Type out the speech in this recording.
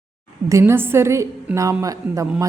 தினசரி நாம் இந்த